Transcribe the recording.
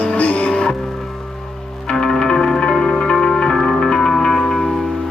Need.